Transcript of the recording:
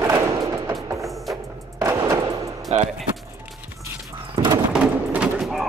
All right.